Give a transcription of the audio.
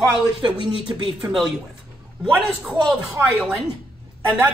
Cartilage that we need to be familiar with. One is called hyaline, and that